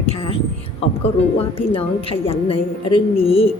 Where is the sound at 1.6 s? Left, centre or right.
Centre.